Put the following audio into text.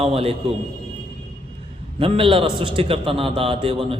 ಅಲೈಕುಮ್. ನಮ್ಮೆಲ್ಲರ ಸೃಷ್ಟಿಕರ್ತನಾದ ದೇವನು.